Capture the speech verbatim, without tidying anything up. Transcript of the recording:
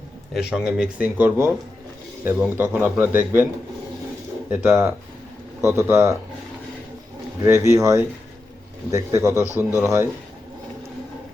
এর সঙ্গে মিক্সিং করব এবং তখন আপনারা দেখবেন এটা কতটা গ্রেভি হয়, দেখতে কত সুন্দর হয়।